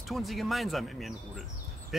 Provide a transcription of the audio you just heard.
Tun sie gemeinsam in ihrem Rudel.